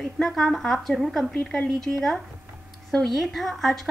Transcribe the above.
इतना काम आप ज़रूर कंप्लीट कर लीजिएगा। सो ये था आज का।